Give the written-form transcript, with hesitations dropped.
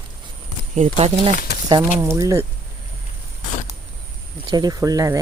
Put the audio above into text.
இது பார்த்திங்கன்னா செம முள் செடி ஃபுல்லாகவே.